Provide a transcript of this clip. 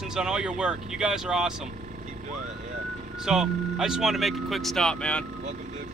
On all your work. You guys are awesome. Keep doing it, yeah. So I just want to make a quick stop, man. Welcome to the